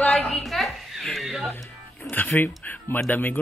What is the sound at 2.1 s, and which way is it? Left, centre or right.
Speech, left.